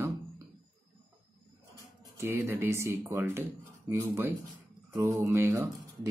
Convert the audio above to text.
K that is equal to mu by rho omega.